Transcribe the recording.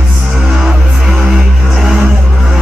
(no speech)